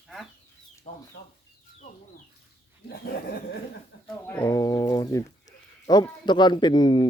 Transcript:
ฮะ ต้ม ต้ม อ๋อ นี่ เอ้า แต่ก่อนเป็น